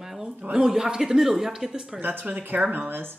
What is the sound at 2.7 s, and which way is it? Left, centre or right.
Speech, right.